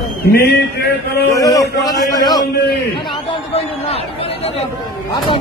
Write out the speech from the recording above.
మీ చేతిలో ఓటు ఆయుధం ఉంది.